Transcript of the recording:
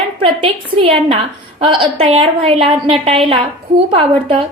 प्रत्येक स्त्रियांना तयार व्हायला, नटायला खूप आवडतं.